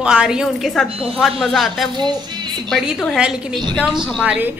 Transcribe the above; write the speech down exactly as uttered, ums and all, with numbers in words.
आ रही है, उनके साथ बहुत मज़ा आता है। वो बड़ी तो है लेकिन एकदम हमारे।